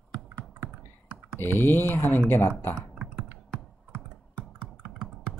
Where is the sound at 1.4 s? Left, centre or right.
Left.